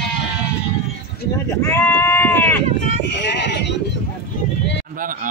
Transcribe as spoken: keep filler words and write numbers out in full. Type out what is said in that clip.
Bang.